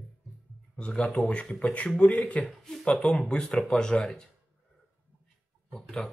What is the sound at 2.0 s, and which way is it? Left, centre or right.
Speech, left.